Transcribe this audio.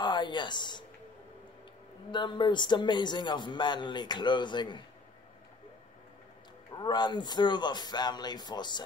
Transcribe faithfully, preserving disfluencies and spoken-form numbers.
Ah, yes. The most amazing of manly clothing. Run through the family for